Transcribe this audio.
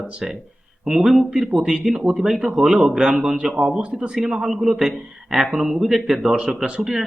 যাচ্ছে। মুভি মুক্তির 25 দিন অতিবাহিত হলেও গ্রামগঞ্জে অবস্থিত সিনেমা হলগুলোতে এখনো মুভি দেখতে দর্শকরা ছুটে।